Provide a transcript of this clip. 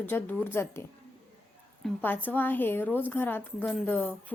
दूर जाते. पाचवा आहे, रोज घरात गंध.